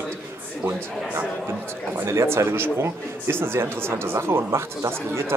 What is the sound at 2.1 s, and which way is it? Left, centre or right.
Speech, right.